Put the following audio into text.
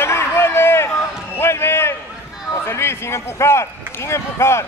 Luis, vuelve, vuelve. José Luis, sin empujar, sin empujar.